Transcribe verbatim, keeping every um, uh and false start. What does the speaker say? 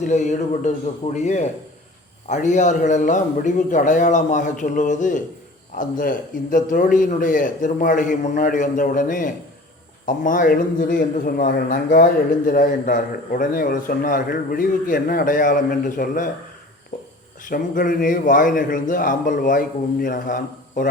ஈடுபட்டிருக்கக்கூடிய அடியார்களெல்லாம் விடிவுக்கு அடையாளமாக சொல்லுவது, அந்த இந்த தோழியினுடைய திருமாளிகை முன்னாடி வந்தவுடனே அம்மா எழுந்திரு என்று சொன்னார்கள். நங்காய் எழுந்திராய் என்றார்கள். உடனே அவர் சொன்னார்கள், விடிவுக்கு என்ன அடையாளம் என்று சொல்ல, செங்கழுநீர் வாய் நெகிழ்ந்து ஆம்பல் வாய் குமிஞ்சினகான். ஒரு.